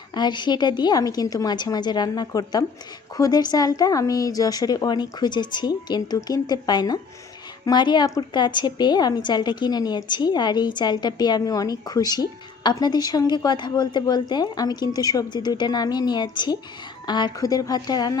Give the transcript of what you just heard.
আর সেটা দিয়ে আমি কিন্তু মাঝে মাঝে রান্না করতাম। খুদের চালটা আমি যশোরে অনেক খুঁজেছি কিন্তু কিনতে পাই না। মারিয়া আপুর কাছে পেয়ে আমি চালটা কিনে নিয়েছি, আর এই চালটা পেয়ে আমি অনেক খুশি। আপনাদের সঙ্গে কথা বলতে বলতে আমি কিন্তু সবজি দুইটা নামিয়ে নিয়েছি আর খুদের ভাতটা রান্না।